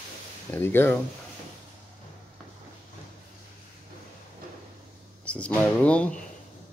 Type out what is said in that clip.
There you go. This is my room.